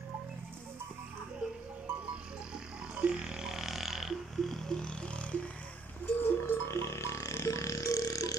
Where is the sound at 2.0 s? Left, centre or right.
Centre.